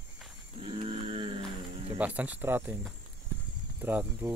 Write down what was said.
Tem bastante trato ainda. Trato do